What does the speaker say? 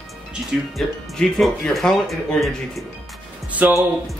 G2? Yep, G2, your helmet or your G2. So,